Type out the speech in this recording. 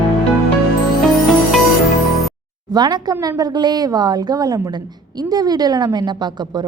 வணக்கம் நண்பர்களே, வாழ்க வளமுடன். இந்த வீடியோவில் நம்ம என்ன பார்க்க போகிறோம்?